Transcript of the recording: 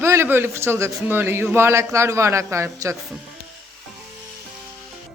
Böyle böyle fırçalayacaksın, böyle yuvarlaklar yuvarlaklar yapacaksın.